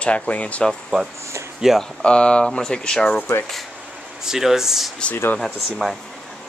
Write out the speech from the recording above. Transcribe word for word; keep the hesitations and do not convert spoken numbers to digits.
Tackling and stuff, but yeah, uh, I'm gonna take a shower real quick so you don't, so you don't have to see my